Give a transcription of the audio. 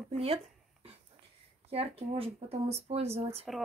Плед яркий можем потом использовать.